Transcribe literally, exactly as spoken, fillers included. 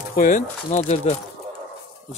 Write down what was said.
Коеюн, мына жерде.